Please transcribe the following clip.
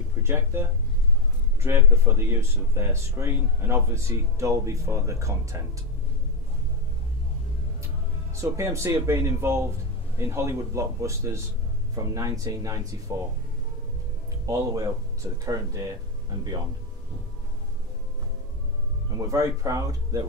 Projector, Draper for the use of their screen, and obviously Dolby for the content. So PMC have been involved in Hollywood blockbusters from 1994 all the way up to the current day and beyond. And we're very proud that